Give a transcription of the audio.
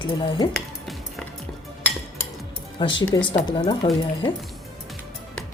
आहे. अशी पेस्ट आपल्याला हवी आहे.